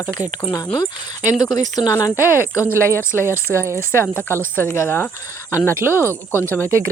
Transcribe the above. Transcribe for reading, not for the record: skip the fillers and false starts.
పక్కకి పెట్టుకున్నాను. ఎందుకు తీస్తున్నానంటే కొంచెం లేయర్స్ లేయర్స్గా వేస్తే అంతా కలుస్తుంది కదా అన్నట్లు కొంచెం అయితే.